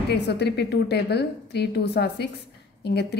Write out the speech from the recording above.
Okay, so திருப்பி 2 table, 3 2s are 6, இங்கே 3.